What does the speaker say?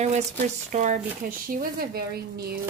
Whisper store because she was a very new